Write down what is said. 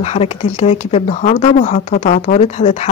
حركة الكواكب النهاردة محطة عطارد هتتحرك.